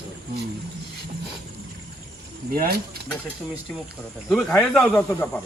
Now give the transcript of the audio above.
বিয়াই বেশ একটু মিষ্টি মুখ করো তাহলে। তুমি খাইয়ে দাও যতটা পারো।